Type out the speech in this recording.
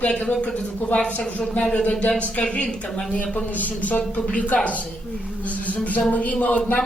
5 років друкувався в журналі "Радянська жінка", в мене є понад 700 публікацій. За моїми одна.